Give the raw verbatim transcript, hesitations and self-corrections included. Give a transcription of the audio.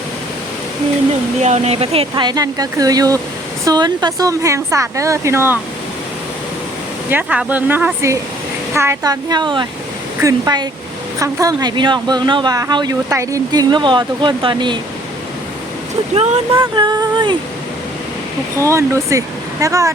มีหนึ่งเดียวในประเทศไทยนั่นก็คืออยู่ศูนย์ประชุมแห่งชาติเด้อพี่น้อง เดี๋ยวถาเบิงเนาะเฮาสิถ่ายตอนที่เฮา ขึ้นไปข้างเทิงให้พี่น้องเบิงเนาะว่าเฮาอยู่ใต้ดินจริงหรือบ่ทุกคนตอนนี้ สุดยอดมากเลย ทุกคนดูสิ แล้วก็